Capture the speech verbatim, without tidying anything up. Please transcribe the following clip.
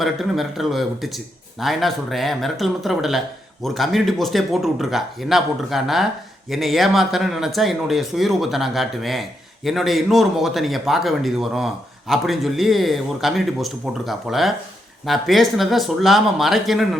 மிரட்டுன்னு மிரட்டல் விட்டுச்சு. நான் என்ன சொல்கிறேன், மிரட்டல் மாத்திரம் விடலை, ஒரு கம்யூனிட்டி போஸ்ட்டே போட்டு விட்ருக்கா. என்ன போட்டிருக்கான்னா, என்னை ஏமாத்தணும்னு நினச்சா என்னுடைய சுயரூபத்தை நான் காட்டுவேன், என்னுடைய இன்னொரு முகத்தை நீங்கள் பார்க்க வேண்டியது வரும் அப்படின்னு சொல்லி ஒரு கம்யூனிட்டி போஸ்ட்டு போட்டிருக்கா போல். நான் பேசுனதை சொல்லாமல் மறைக்கணும்னு.